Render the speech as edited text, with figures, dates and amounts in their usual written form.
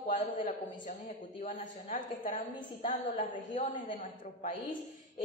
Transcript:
Cuadros de la Comisión Ejecutiva Nacional que estarán visitando las regiones de nuestro país.